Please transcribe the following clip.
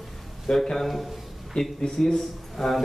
There can eat disease and.